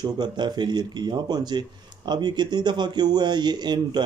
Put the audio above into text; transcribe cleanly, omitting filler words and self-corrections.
Show करता है failure की। यहाँ पहुँचे, अब ये कितनी दफ़ा क्यों हुआ है, ये एन।